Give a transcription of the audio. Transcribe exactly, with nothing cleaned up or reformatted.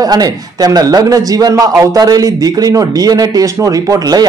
અને તેમના લગ્ન જીવનમાં અવતરેલી દીકરીનો ડીએનએ ટેસ્ટનો રિપોર્ટ લઈ.